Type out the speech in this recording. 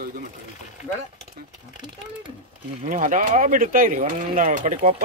ನೀವು ಹದ ಬಿಡ್ತಾ ಇರಿ ಒಂದು ಕಡೆ ಕೊಪ್ಪ.